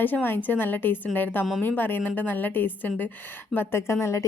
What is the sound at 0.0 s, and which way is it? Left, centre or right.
A woman's voice, left.